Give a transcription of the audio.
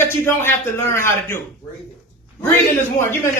That you don't have to learn how to do. Breathing. Breathing is one. Give me.